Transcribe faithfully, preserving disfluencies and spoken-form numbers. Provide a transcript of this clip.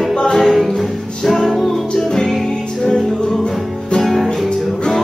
ไป ฉันจะมีเธออยู่ ให้เธอรู้